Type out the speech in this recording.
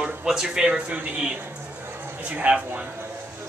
What's your favorite food to eat, if you have one?